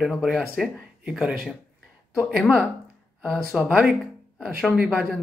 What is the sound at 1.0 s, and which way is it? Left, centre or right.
Speech, centre.